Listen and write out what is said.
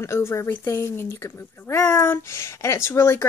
Over everything, and you can move it around, and it's really great.